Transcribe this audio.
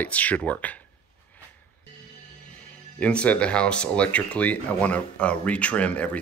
Lights should work. Inside the house electrically, I want to retrim everything.